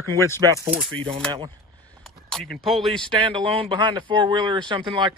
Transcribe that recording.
Working width's about 4 feet on that one. You can pull these standalone behind the four-wheeler or something like